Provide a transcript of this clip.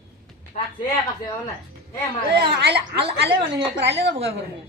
পাকছে পাকছে না এ মা। আলে আলে মানে একবার আলে যাবো।